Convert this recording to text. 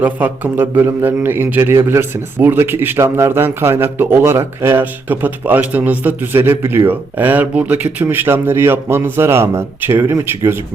Hakkımda bölümlerini inceleyebilirsiniz. Buradaki işlemlerden kaynaklı olarak eğer kapatıp açtığınızda düzelebiliyor. Eğer buradaki tüm işlemleri yapmanıza rağmen çevrim içi gözükmüyor.